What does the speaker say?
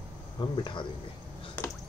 हम बिठा देंगे।